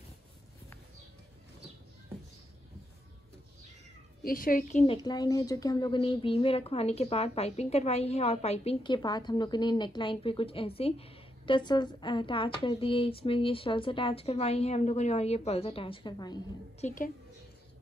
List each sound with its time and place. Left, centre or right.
4.2 s speech: left
4.9 s a woman's voice: centre
16.8 s a woman's voice: left